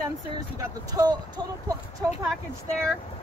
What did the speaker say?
Sensors. We got the total tow package there.